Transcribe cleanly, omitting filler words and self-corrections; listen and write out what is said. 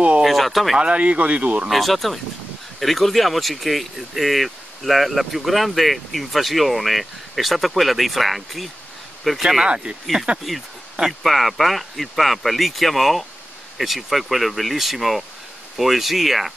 O Alarico di turno. Esattamente. E ricordiamoci che la più grande invasione è stata quella dei Franchi, perché il Papa li chiamò, e ci fa quella bellissima poesia.